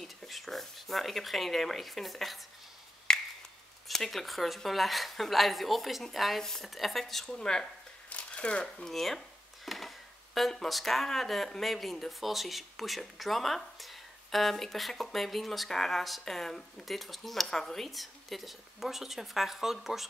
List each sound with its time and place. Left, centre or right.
0.0 s speech: centre
3.1 s finger snapping: centre
3.8 s speech: centre
8.1 s shuffling cards: left
8.8 s speech: centre